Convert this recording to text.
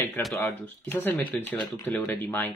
Il creatore, ah, giusto. Chissà se metto insieme tutte le ore di Minecraft.